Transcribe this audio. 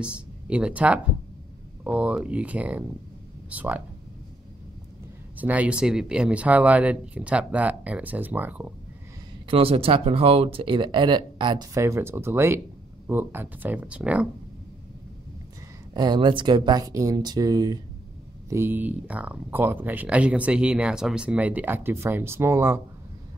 Either tap or you can swipe. So now you'll see that the M is highlighted. You can tap that and it says Michael. You can also tap and hold to either edit, add to favorites or delete. We'll add to favorites for now. And let's go back into the call application. As you can see here now, it's obviously made the active frame smaller.